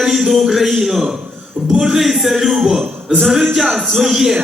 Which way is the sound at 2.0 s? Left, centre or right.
Centre.